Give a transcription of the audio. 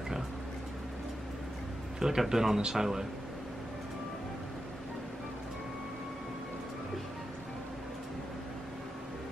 I feel like I've been on this highway.